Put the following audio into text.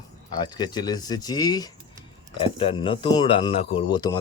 আজকে চলে এসেছি একটা নতুন রান্না করব। তোমাদের।